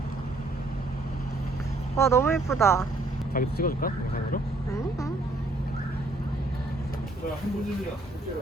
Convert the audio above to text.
와, 너무 예쁘다. 자기도 찍어줄까? 영상으로? 응.